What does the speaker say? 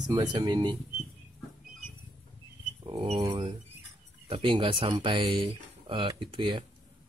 Semacam ini. Oh, tapi nggak sampai itu ya.